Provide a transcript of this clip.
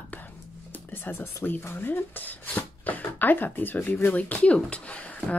This has a sleeve on it. I thought these would be really cute.